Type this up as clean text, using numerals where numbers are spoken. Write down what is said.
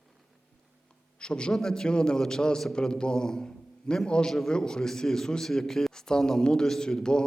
Щоб жодне тіло не величалося перед Богом. Ним, отже, ви у Христі Ісусі, який став нам мудрістю від Бога.